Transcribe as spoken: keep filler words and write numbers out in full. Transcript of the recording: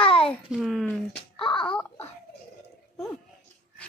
Hmm. Oo.